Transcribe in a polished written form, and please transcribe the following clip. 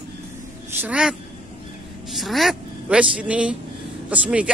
Seret. Seret. Wes ini resmi.